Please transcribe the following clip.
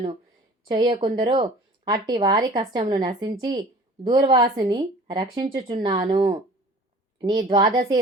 చేయకుందరో అట్టి వారి కష్టములు నశించి దూర్వాసుని రక్షించుచున్నాను. నీ ద్వాదశి.